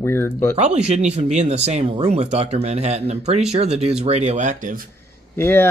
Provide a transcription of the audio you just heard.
Weird, but... Probably shouldn't even be in the same room with Dr. Manhattan. I'm pretty sure the dude's radioactive. Yeah,